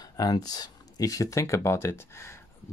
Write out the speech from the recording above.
And if you think about it,